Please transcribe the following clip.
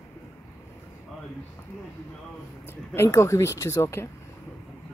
Enkel gewichtjes ook, hè.